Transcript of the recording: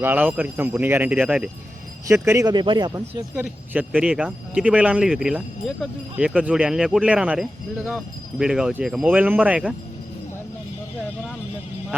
गाडा वखरची संपूर्ण गॅरंटी देता येते. शेतकरी का व्यापारी आपण? शेतकरी. शेतकरी आहे का? किती बैल आणले विक्रीला? एकच जोडी. एकच जोडी आणली आहे. कुठले राहणार आहे? बिडगाव. बिडगावचे आहे का? मोबाईल नंबर आहे का? नंबर आहे पण.